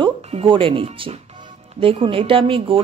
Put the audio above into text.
গড়ে নিচ্ছি। দেখুন, এটা আমি গড়ে।